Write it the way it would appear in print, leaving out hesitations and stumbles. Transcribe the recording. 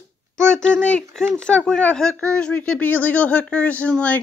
But then they couldn't stop going out hookers. We could be illegal hookers and like.